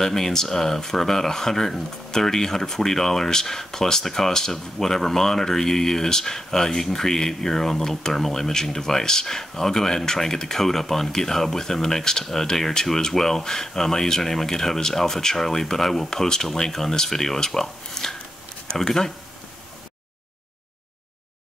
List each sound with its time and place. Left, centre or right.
0.0 s speech: centre